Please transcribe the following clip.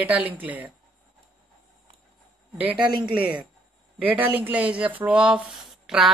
Data link layer. Data link layer. Data link layer is a flow of traffic.